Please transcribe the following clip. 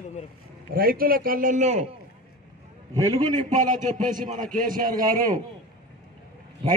రైతుల కళ్ళల్లో వెలుగు నింపాలని చెప్పేసి మన కేసీఆర్ గారు.